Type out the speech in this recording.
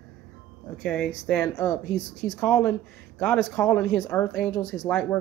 Okay, stand up. He's calling, God is calling his earth angels, his light workers.